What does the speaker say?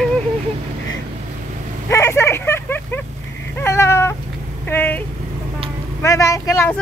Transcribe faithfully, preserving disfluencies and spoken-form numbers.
Hei, saya. Halo. Hei. Bye bye. 跟老师。